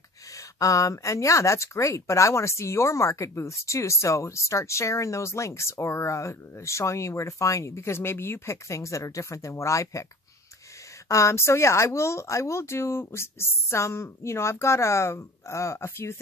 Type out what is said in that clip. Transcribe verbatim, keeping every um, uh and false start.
Um, and yeah, that's great. But I wanna see your market booths too. So start sharing those links or, uh, showing me where to find you, because maybe you pick things that are different than what I pick. Um, so yeah, I will, I will do some, you know, I've got a, a, a few